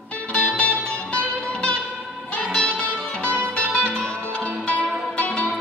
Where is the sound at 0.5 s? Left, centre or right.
Left.